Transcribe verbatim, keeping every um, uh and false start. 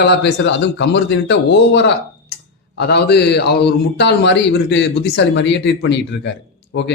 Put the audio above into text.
பேசுறது, அதுவும் கமருதீன்கிட்ட ஓவரா, அதாவது அவர் ஒரு முட்டாள் மாதிரி இவருக்கு புத்திசாலி மாதிரியே ட்ரீட் பண்ணிட்டு இருக்காரு. ஓகே.